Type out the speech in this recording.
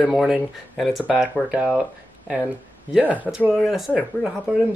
Morning, and it's a back workout, and yeah, that's what I gotta say. We're gonna hop right into